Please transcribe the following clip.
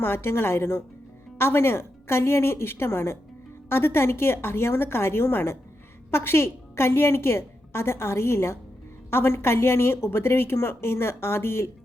മാറ്റങ്ങളായിരുന്നു. അവന് കല്യാണിയെ ഇഷ്ടമാണ്. അത് തനിക്ക് അറിയാവുന്ന കാര്യവുമാണ്. പക്ഷേ കല്യാണിക്ക് അത് അറിയില്ല. അവൻ കല്യാണിയെ ഉപദ്രവിക്കുമോ എന്ന് ആദിയിൽ.